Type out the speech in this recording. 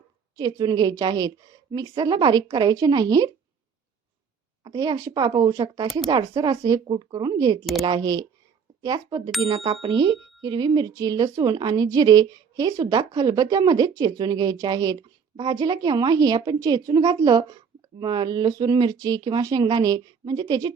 चेचून घ्यायचे आहेत. मिक्सरला बारीक करायचे नाहीत. आता हे असे पाहू शकता, असे जाडसर असं हे कूट करून घेतलेलं आहे. त्याच पद्धतीनं आता आपण ही हिरवी मिरची, लसूण आणि जिरे हे सुद्धा खलबत्त्यामध्ये चेचून घ्यायचे आहेत. भाजीला केव्हाही आपण चेचून घातलं लसूण, मिरची किंवा शेंगदाणे म्हणजे त्याची